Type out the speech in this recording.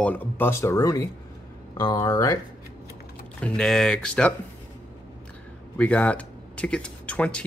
Bustarooney. All right. Next up, we got ticket 20.